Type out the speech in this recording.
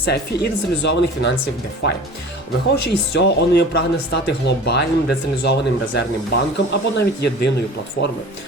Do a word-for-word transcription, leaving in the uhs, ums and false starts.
CeFi і децентралізованих фінансів DeFi. Виходячи із цього, Onomy прагне стати глобальним децентралізованим резервним банком або навіть єдиною платформою.